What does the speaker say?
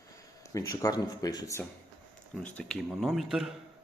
Він шикарно впишеться. Ось такий манометр.